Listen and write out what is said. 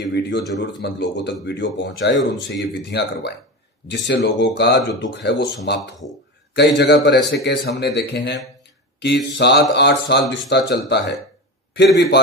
Video जरूरतमंद लोगों तक वीडियो पहुंचाए और उनसे ये विधियां करवाएं, जिससे लोगों का जो दुख है वो समाप्त हो। कई जगह पर ऐसे केस हमने देखे हैं कि 7-8 साल रिश्ता चलता है, फिर भी।